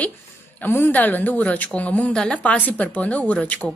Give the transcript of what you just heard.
மூங் தால் வந்து ஊற வச்சுக்கோங்க. மூங் தால்ல பாசிப்பருப்பு வந்து ஊற வச்சுக்கோங்க.